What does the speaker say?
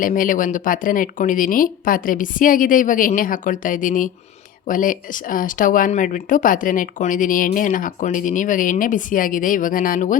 ಮೇಲೆ ಒಂದು ಪಾತ್ರೆನ ಇಟ್ಕೊಂಡಿದ್ದೀನಿ. ಪಾತ್ರೆ ಬಿಸಿಯಾಗಿದೆ. ಇವಾಗ ಎಣ್ಣೆ ಹಾಕ್ಕೊಳ್ತಾ ಇದ್ದೀನಿ. ಒಲೆ ಸ್ಟವ್ ಆನ್ ಮಾಡಿಬಿಟ್ಟು ಪಾತ್ರೆನ ಇಟ್ಕೊಂಡಿದ್ದೀನಿ, ಎಣ್ಣೆಯನ್ನು ಹಾಕ್ಕೊಂಡಿದ್ದೀನಿ. ಇವಾಗ ಎಣ್ಣೆ ಬಿಸಿಯಾಗಿದೆ. ಇವಾಗ ನಾನು